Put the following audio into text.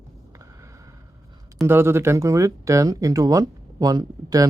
দ্বারা যদি 10 গুণ করি, 10 into 1 1 10।